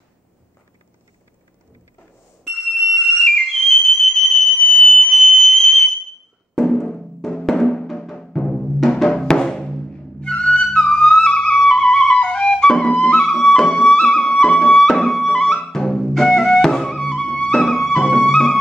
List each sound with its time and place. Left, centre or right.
2.4 s a sound: centre
3.0 s music: centre
4.1 s fire alarm: centre
4.9 s sine wave: centre
5.3 s whistle: centre
6.7 s music: centre
12.8 s music: left
13.2 s music: centre